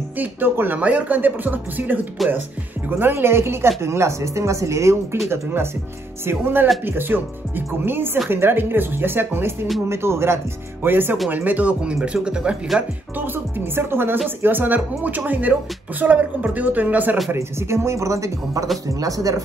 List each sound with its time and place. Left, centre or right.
0.2 s speech: right
2.2 s speech: centre
3.0 s speech: right
5.3 s speech: right; by 12.9 s centre
13.1 s speech: right
17.3 s speech: right
18.9 s speech: right